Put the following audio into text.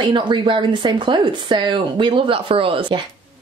You're not re-wearing the same clothes, so we love that for us. Yeah.